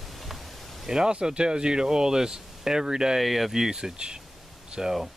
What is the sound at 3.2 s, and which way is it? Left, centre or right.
Speech, centre.